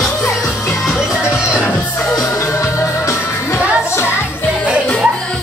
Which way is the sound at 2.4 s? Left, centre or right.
Left.